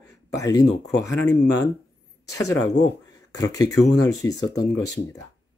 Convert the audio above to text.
빨리 놓고 하나님만 찾으라고 그렇게 교훈할 수 있었던 것입니다.